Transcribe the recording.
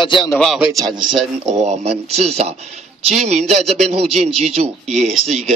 那这样的话会产生我们至少居民在这边附近居住也是一个。